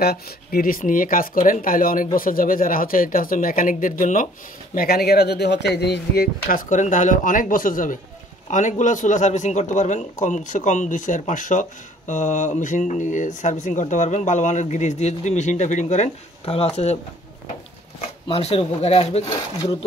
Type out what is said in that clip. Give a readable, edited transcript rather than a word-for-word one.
গিরিশ নিয়ে কাজ করেন তাহলে অনেক বছর যাবে। যারা হচ্ছে এটা হচ্ছে মেকানিকদের জন্য, মেকানিকেরা যদি হচ্ছে এই জিনিস দিয়ে কাজ করেন তাহলে অনেক বছর যাবে, অনেকগুলো চুলা সার্ভিসিং করতে পারবেন, কমসে কম 200-400-500 মেশিন সার্ভিসিং করতে পারবেন। ভালো মানের গ্রিস দিয়ে যদি মেশিনটা ফিটিং করেন তাহলে হচ্ছে মানুষের উপকারে আসবে দ্রুত।